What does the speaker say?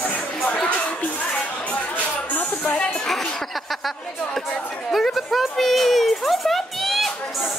Look at the puppy. Not the butt, the puppy. Look at the puppy! Hi, puppy!